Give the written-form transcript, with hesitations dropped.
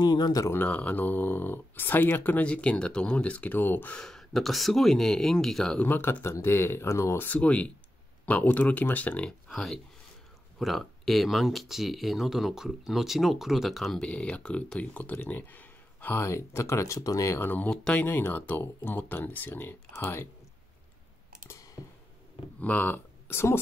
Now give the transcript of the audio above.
になんだろうな、最悪な事件だと思うんですけど、なんかすごいね、演技がうまかったんで、すごい、まあ、驚きましたね。はい。ほら、万吉、後の黒田官兵衛役ということでね。はい。だからちょっとね、もったいないなと思ったんですよね。はい。まあ、そも